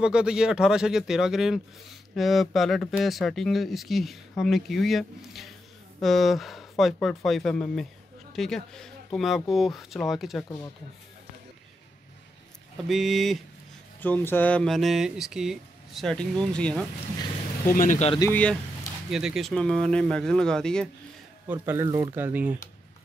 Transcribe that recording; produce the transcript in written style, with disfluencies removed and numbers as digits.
वक्त ये 18.13 grain palette पे सेटिंग इसकी हमने की हुई है 5.5 mm में, ठीक है। तो मैं आपको चला के चेक करवाता हूँ। अभी जो है मैंने इसकी सेटिंग जो सी है ना वो मैंने कर दी हुई है। ये देखिए इसमें मैंने मैगज़ीन लगा दी है और पैलेट लोड कर दी है।